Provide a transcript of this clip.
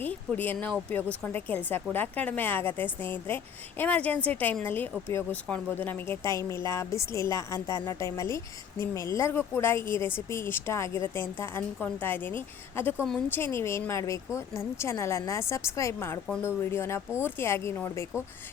ಈ ಪುಡಿಯನ್ನು ಉಪಯೋಗಿಸ್ಕೊಂಡ್ರೆ ಕೆಲಸ ಕೂಡ ಕಡಿಮೆ ಆಗುತ್ತೆ ಸ್ನೇಹಿತರೆ. ಎಮರ್ಜೆನ್ಸಿ ಟೈಮ್ನಲ್ಲಿ ಉಪಯೋಗಿಸ್ಕೊಳ್ಬೋದು. ನಮಗೆ ಟೈಮ್ ಇಲ್ಲ, ಬಿಸಿಲಿಲ್ಲ ಅಂತ ಅನ್ನೋ ಟೈಮಲ್ಲಿ ನಿಮ್ಮೆಲ್ಲರಿಗೂ ಕೂಡ ಈ ರೆಸಿಪಿ ಇಷ್ಟ ಆಗಿರುತ್ತೆ ಅಂತ ಅಂದ್ಕೊಳ್ತಾ ಇದ್ದೀನಿ. ಅದಕ್ಕೂ ಮುಂಚೆ ನೀವೇನು ಮಾಡಬೇಕು, ನನ್ನ ಚಾನಲನ್ನು ಸಬ್ಸ್ಕ್ರೈಬ್ ಮಾಡಿಕೊಂಡು ವಿಡಿಯೋನ ಪೂರ್ತಿಯಾಗಿ ನೋಡಬೇಕು.